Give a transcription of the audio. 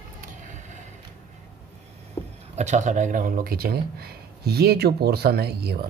अच्छा सा डायग्राम हम लोग खींचेंगे। ये जो पोर्शन है ये वाला।